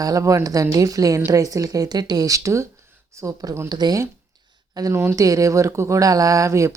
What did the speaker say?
చాలా బాగుంటుందండి. ప్లెయిన్ రైసులకి అయితే టేస్ట్ సూపర్గా ఉంటుంది. అది నూనె తేరే వరకు కూడా అలా వేపు.